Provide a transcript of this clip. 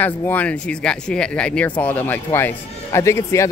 Has one, and I near followed him like twice. I think it's the other.